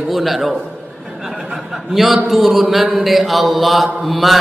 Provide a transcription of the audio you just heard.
Ndak ado. Nyo turunan dek Allah.